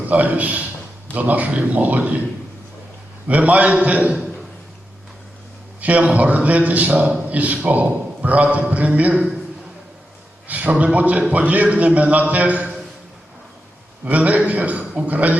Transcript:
Звертаюсь до нашої молоді. Ви маєте ким гордитися і з кого брати примір, щоб бути подібними на тих великих українців.